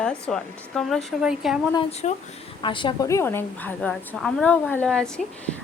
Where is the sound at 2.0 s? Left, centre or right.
Left.